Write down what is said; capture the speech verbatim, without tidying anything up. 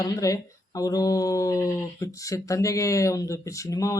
ಅಂದರೆ ಅವರು ಪಿಚ್ ತಂದೆಗೆ ಒಂದು ಸಿನಿಮಾ.